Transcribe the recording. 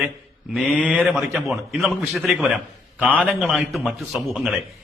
നേരെ മറിക്കാൻ പോവാണ്. ഇനി നമുക്ക് വിഷയത്തിലേക്ക് വരാം. കാലങ്ങളായിട്ട് മറ്റു സമൂഹങ്ങളെ